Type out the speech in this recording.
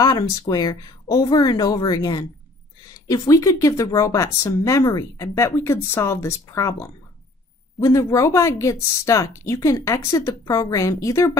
Bottom square over and over again. If we could give the robot some memory, I bet we could solve this problem. When the robot gets stuck, you can exit the program either by